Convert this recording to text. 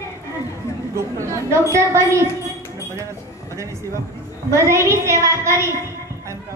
Doctor બનીશ. બધાની સેવા કરીશ. બધાની સેવા કરીશ.